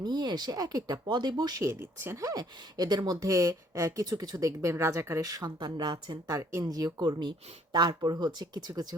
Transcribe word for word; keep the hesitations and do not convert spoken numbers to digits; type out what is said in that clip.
নিয়ে এসে এক একটা পদে বসিয়ে দিচ্ছেন। হ্যাঁ, এদের মধ্যে কিছু কিছু দেখবেন রাজাকারের সন্তানরা আছেন, তার এনজিও কর্মী, তারপর হচ্ছে কিছু কিছু।